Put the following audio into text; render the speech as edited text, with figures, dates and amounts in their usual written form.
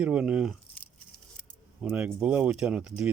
Вона як була утягнута, дві.